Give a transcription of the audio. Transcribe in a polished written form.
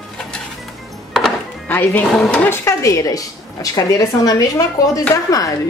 Aí vem com duas cadeiras. As cadeiras são na mesma cor dos armários.